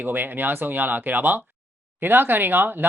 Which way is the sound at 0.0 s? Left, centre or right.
Right.